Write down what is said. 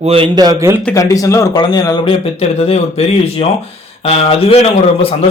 இந்த ஹெல்த் கண்டிஷனில் ஒரு குழந்தைய நல்லபடியாக பெற்றெடுத்தது ஒரு பெரிய விஷயம். அதுவே நாங்கள் ரொம்ப சந்தோஷம்.